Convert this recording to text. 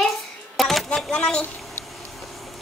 Let mommy.